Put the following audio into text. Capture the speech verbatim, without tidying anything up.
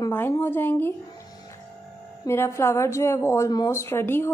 Combine हो जाएंगी। मेरा फ्लावर जो है वो ऑलमोस्ट रेडी हो।